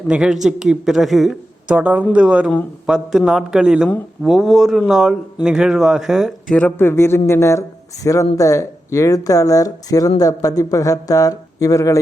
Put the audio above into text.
நிகழ்ச்சிக்கு பிறகு தொடர்ந்து வரும் 10 நாட்களிலும் ஒவ்வொரு நாள் நிகழ்வாக சிறப்பு விருந்தினர், சிறந்த எழுத்தாளர், சிறந்த பதிப்பகத்தார் இவர்களை.